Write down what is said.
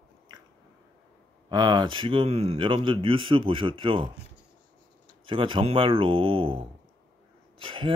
아, 지금 여러분들 뉴스 보셨죠? 제가 정말로